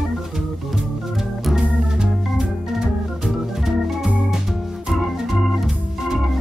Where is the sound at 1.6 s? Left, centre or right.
Centre.